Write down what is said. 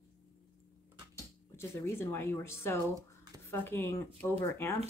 Which is the reason why you were so fucking overamped.